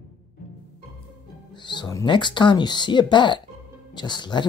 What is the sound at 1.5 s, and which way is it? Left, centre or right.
Speech, centre.